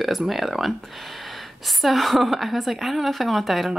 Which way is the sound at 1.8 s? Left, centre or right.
Centre.